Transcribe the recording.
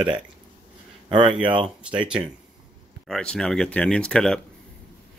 Today. All right, y'all, stay tuned. All right, so now we got the onions cut up.